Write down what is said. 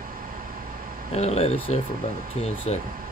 And I let it sit for about 10 seconds.